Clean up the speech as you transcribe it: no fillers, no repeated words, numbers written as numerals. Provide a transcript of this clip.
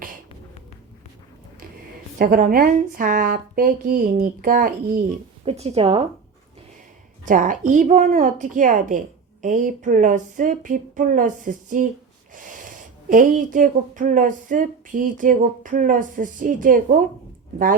자, 그러면 4 빼기 2니까 2 끝이죠. 자, 2번은 어떻게 해야 돼? A 플러스 B 플러스 C, A제곱 플러스 B제곱 플러스 C제곱.